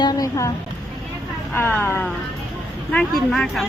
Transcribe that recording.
ยอะเลยค่ะ น่ากินมากค่ะ